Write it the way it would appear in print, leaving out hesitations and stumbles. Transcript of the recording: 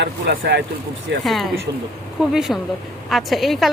আছে, আয়াতুল কুরসি আছে, খুবই সুন্দর, খুবই সুন্দর। আচ্ছা, এই।